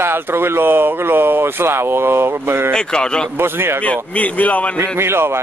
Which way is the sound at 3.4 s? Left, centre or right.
Right.